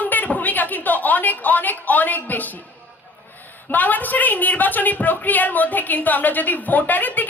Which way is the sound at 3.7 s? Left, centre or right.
Left.